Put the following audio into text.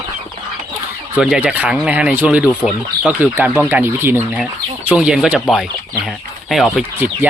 ส่วนใหญ่จะขังนะฮะในช่วงฤดูฝนก็คือการป้องกันอีกวิธีหนึ่งนะฮะช่วงเย็นก็จะปล่อยนะฮะให้ออกไปจิกหญ้า